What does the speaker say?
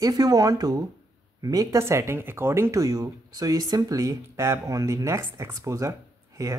If you want to make the setting according to you, so you simply tap on the next exposure here.